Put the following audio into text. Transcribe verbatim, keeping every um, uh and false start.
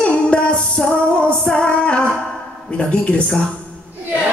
んだそうさ。みんな元気ですか？